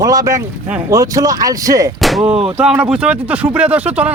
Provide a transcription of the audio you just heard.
ভোলা ব্যাং, ও হচ্ছিল আলসে। ও তো আমরা বুঝতে পারছি। তো সুপ্রিয় দর্শক চলেন।